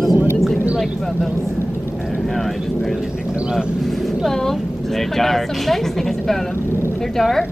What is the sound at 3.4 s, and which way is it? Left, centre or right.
Speech, centre.